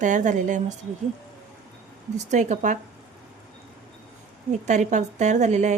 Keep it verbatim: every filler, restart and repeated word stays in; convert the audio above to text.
तयार झालेला आहे मस्तपैकी. दिसतोय का पाक? एक तारी पाक तयार झालेला आहे.